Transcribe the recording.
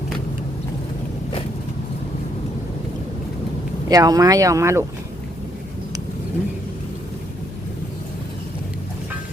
อย่าออกมาอย่าออกมาลูก